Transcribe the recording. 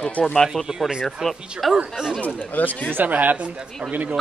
Record my flip, recording your flip. Oh, oh. Oh, that's Does this ever happen? Are we going to go?